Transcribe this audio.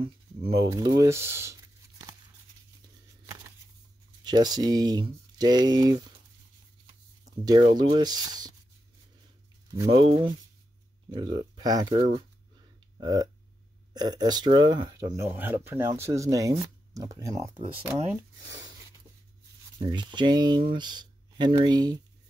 Mo Lewis, Jesse, Dave, Darrell Lewis, Mo. There's a Packer, Estra. I don't know how to pronounce his name. I'll put him off to the side. There's James, Henry,